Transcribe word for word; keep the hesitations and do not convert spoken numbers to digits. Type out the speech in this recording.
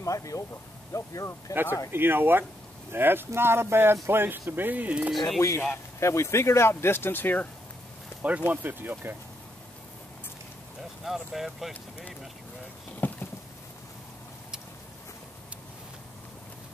Might be over. Nope, you're pin high. That's a, you know what? That's not a bad place to be. Have we have we figured out distance here? Well, there's one fifty. Okay. That's not a bad place to be, Mister Rex.